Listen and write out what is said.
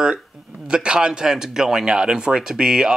The content going out and for it to be